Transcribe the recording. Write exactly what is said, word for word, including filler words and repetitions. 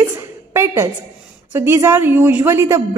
Petals. So these are usually the.